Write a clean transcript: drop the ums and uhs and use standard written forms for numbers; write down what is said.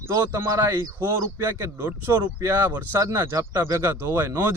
તો તમારા એ 100 રૂપિયા કે 150 રૂપિયા વરસાદના ઝાપટા ભેગા ધોવાય ન.